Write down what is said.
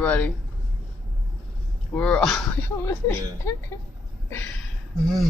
Everybody. We're all over there. Yeah.